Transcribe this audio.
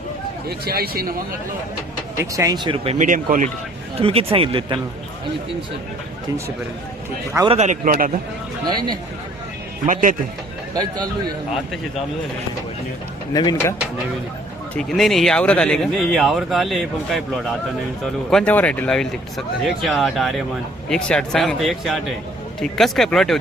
180 ना मागितलं. 180 रुपये, मीडियम क्वालिटी. तुम्ही किती सांगितले होते त्यांना? आणि 300. 300पर्यंत. ठीक आहे. आवरत आले प्लॉट आता? नाही नाही. मध्यात आहे. काय चालू आहे? आताशी चालू झाले. नवीन का? नवीन. ठीक आहे. नाही नाही, ही आवरत आले का? नाही, ही आवरत आले, पण काय प्लॉट आता नवीन चालू. कोणत्या व्हरायटी लावेल तिकडे सध्या? 108 आर्यमान. 108 सांगा. 108 आहे. ठीक. कसं काय प्लॉट आहे?